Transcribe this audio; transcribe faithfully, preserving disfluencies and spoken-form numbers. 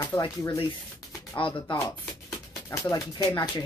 I feel like you released all the thoughts. I feel like you came out your